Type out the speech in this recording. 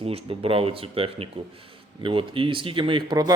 Служби брали цю техніку. От. І скільки ми їх продали.